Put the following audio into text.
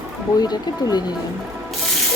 বড়িটাকে তুলে নিলাম।